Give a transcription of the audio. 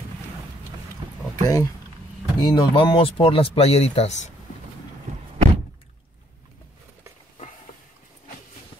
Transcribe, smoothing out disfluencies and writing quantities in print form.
Ok. Y nos vamos por las playeritas.